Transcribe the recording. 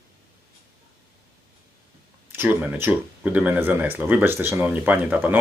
Чур мене, чур, куди мене занесло. Вибачте, шановні пані та панове.